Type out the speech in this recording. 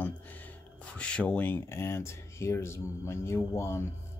For showing, and here's my new one.